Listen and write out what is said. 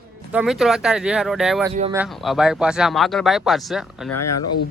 તો મિત્રો, અત્યારે જેહા રોડે આવ્યા છીએ અમે. આ બાયપાસ, આમ આગળ બાયપાસ છે અને અહીંયા.